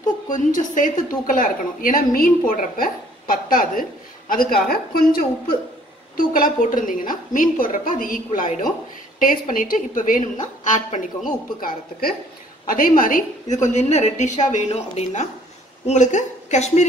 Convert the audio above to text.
உப்பு கொஞ்சம் சேர்த்து தூக்கலாக இருக்கணும், ஏன்னா மீன் போடுறப்ப பத்தாது. அதுக்காக கொஞ்சம் உப்பு தூக்கலாக போட்டிருந்தீங்கன்னா மீன் போடுறப்ப அது ஈக்குவல் ஆகிடும். டேஸ்ட் பண்ணிட்டு இப்போ வேணும்னா ஆட் பண்ணிக்கோங்க உப்பு காரத்துக்கு. அதே மாதிரி இது கொஞ்சம் இன்னும் ரெட்டிஷாக வேணும் அப்படின்னா உங்களுக்கு காஷ்மீரி